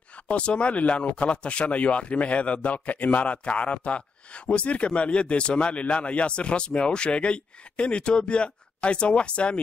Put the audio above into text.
Oo Somaliland uu kala tashanayo arrimaheeda dalka Imaaraadka Carabta. Wasiirka maaliyadda ee Somaliland ayaa si rasmi ah u sheegay in Etoobiya aysan wax saami.